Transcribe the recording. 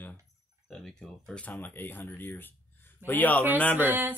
That'd be cool. First time like 800 years. But y'all remember,